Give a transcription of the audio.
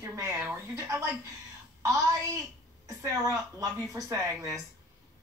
Your man, or you like, I, Sarah, love you for saying this.